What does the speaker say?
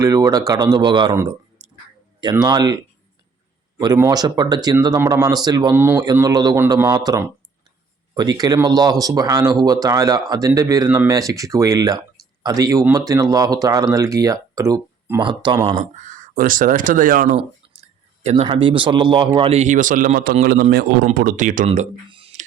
കടന്നു പോകാറുണ്ട്. എന്നാൽ ഒരു മോശപ്പെട്ട ചിന്ത നമ്മുടെ മനസ്സിൽ വന്നു എന്നുള്ളത് കൊണ്ട് മാത്രം ഒരിക്കലും അള്ളാഹു സുബ്ഹാനഹു വ തആല അതിന്റെ പേരിൽ നമ്മെ ശിക്ഷിക്കുകയില്ല. അത് ഈ ഉമ്മത്തിന് അള്ളാഹു തആല നൽകിയ ഒരു മഹത്വമാണ്, ഒരു ശ്രേഷ്ഠതയാണ് എന്ന് ഹബീബ് സല്ലല്ലാഹു അലൈഹി വസല്ലമ തങ്ങൾ നമ്മെ ഓർമ്മപ്പെടുത്തിയിട്ടുണ്ട്.